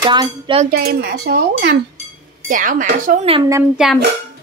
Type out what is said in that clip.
Rồi, lên cho em mã số 5. Chảo mã số 5 500.